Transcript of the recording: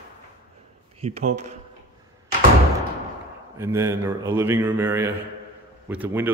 Heat pump. And then a living room area with the window.